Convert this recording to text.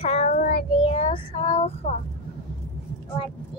ค่ะวันนี้เข้าของ วัน